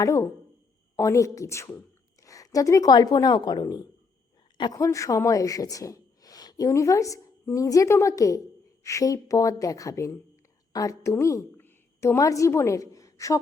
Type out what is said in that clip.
আরও অনেক কিছু যা তুমি কল্পনাও করনি। এখন সময় এসেছে, ইউনিভার্স নিজে তোমাকে সেই পথ দেখাবেন, আর তুমি তোমার জীবনের।